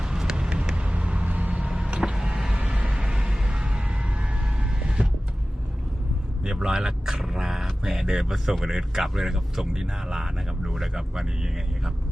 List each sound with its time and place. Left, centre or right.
0.0 s vehicle: centre
2.1 s a sound: centre
4.8 s vehicle: centre
6.4 s vehicle: centre
7.9 s speech: centre